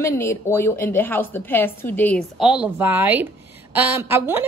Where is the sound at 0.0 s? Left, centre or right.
Centre.